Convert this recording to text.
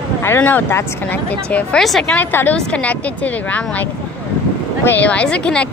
I don't know what that's connected to. For a second, I thought it was connected to the ground. Like, wait, why is it connected?